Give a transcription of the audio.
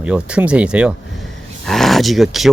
요 틈새에서요. 아주 이거.